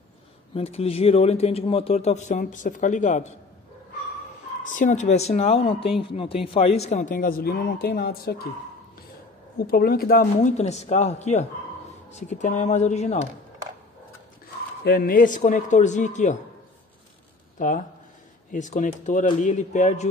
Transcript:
No momento que ele girou, ele entende que o motor está funcionando, precisa ficar ligado. Se não tiver sinal, não tem faísca, não tem gasolina, não tem nada isso aqui. O problema é que dá muito nesse carro aqui, ó. Esse aqui não é mais original. É nesse conectorzinho aqui, ó. Tá? Esse conector ali, ele perde.